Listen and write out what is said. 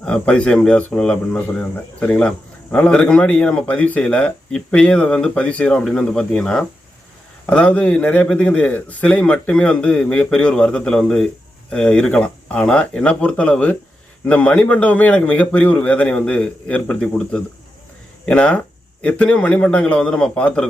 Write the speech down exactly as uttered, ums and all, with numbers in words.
பதிவு செய்ய முடியாத சூழ்நிலை அப்படின்னு நான் சொல்லியிருந்தேன். சரிங்களா? அதனால் அதற்கு முன்னாடி ஏன் நம்ம பதிவு செய்யலை, இப்போ ஏன் அதை வந்து பதிவு செய்கிறோம் அப்படின்னு வந்து பார்த்தீங்கன்னா, அதாவது நிறைய பேர்த்துக்கு இந்த சிலை மட்டுமே வந்து மிகப்பெரிய ஒரு வருத்தத்தில் வந்து இருக்கலாம். ஆனால் என்னை பொறுத்தளவு இந்த மணிமண்டபமே எனக்கு மிகப்பெரிய ஒரு வேதனை வந்து ஏற்படுத்தி கொடுத்தது. ஏன்னா எத்தனையோ மணிமண்டபங்களை வந்து நம்ம பார்த்துருக்கோம்.